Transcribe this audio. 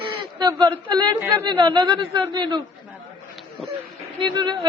నా భర్త లేడు సార్, నేను అన్నదను సార్. నేను.